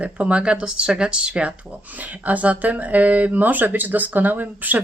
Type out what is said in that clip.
Pomaga dostrzegać światło, a zatem może być doskonałym